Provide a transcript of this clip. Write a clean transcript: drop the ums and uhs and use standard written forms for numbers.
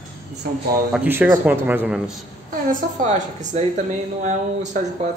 Em São Paulo. Aqui chega quanto mais ou menos? É nessa faixa, porque isso daí também não é um estágio 4.